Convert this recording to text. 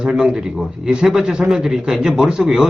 설명드리고, 이 세 번째 설명드리니까 이제 머릿속에 외워.